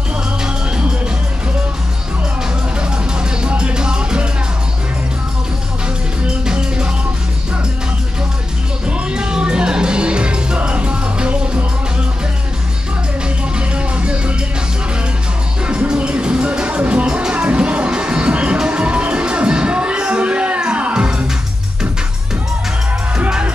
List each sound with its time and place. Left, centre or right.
3.4 s music: centre
6.2 s music: centre
8.8 s music: centre
13.6 s music: right
15.6 s music: right
23.1 s music: centre